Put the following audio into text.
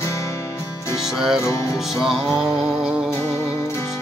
The sad old songs.